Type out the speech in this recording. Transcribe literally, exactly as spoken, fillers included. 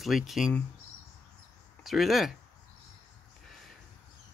Leaking through there.